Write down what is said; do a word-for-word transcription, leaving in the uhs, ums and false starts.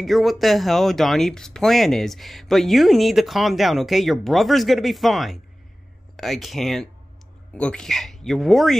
What the hell Donnie's plan is, but you need to calm down, okay? Your brother's gonna be fine. I can't. Look, you're worried.